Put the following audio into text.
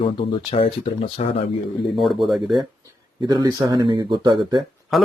ಒಂದು ಛಾಯಾಚಿತ್ರನ ಸಹ ನಾವು ಇಲ್ಲಿ ನೋಡಬಹುದಾಗಿದೆ. ಇದರಲ್ಲಿ ಸಹ ನಿಮಗೆ ಗೊತ್ತಾಗುತ್ತೆ.